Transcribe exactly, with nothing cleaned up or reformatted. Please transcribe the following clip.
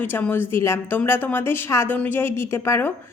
দু চামচ দিলাম, তোমরা তোমাদের স্বাদ অনুযায়ী দিতে পারো।